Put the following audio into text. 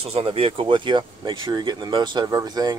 On the vehicle with you. Make sure you're getting the most out of everything.